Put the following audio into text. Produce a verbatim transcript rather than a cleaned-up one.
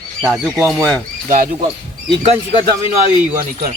તાજું કોમ હોય. દાજુ કોમ ઈકન શિખર જમીનો આવી ઈવન ઈકન.